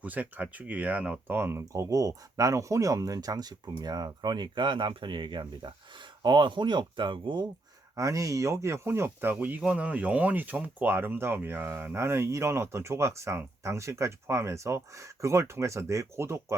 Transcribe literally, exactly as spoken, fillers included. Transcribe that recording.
구색 갖추기 위한 어떤 거고 나는 혼이 없는 장식품이야. 그러니까 남편이 얘기합니다. 어, 혼이 없다고? 아니, 여기에 혼이 없다고? 이거는 영원히 젊고 아름다움이야. 나는 이런 어떤 조각상, 당신까지 포함해서 그걸 통해서 내 고독과